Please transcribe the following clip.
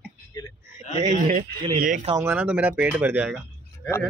ये खाऊंगा ना तो मेरा पेट भर जाएगा।